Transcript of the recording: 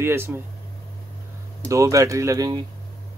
है इसमें दो बैटरी लगेंगी।